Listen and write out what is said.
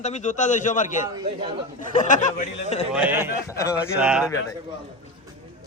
તમે જોતા જશો અમાર ઘેર.